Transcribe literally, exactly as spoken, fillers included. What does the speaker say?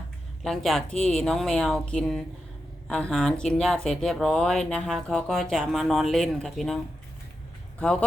หลังจากที่น้องแมวกิน อาหารกินหญ้าเสร็จเรียบร้อยนะคะเขาก็จะมานอนเล่นค่ะพี่น้อง เขาก็